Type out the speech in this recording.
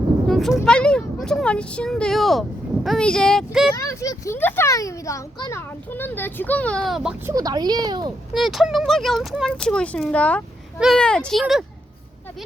엄청 빨리 엄청 많이 치는데요. 그럼 이제 끝. 여러분 지금 긴급 상황입니다. 아까는 안 쳤는데 지금은 막 치고 난리예요. 네, 천둥번개 엄청 많이 치고 있습니다. 그러면 긴급.